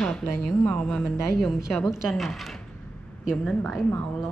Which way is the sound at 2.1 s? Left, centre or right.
Centre.